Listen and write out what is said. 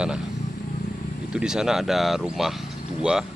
Itu di sana ada rumah tua.